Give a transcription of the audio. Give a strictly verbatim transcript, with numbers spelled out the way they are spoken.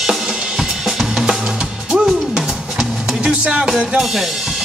Woo! They do sound good, don't they?